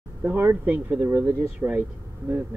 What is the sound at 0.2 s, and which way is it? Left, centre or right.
Speech, right.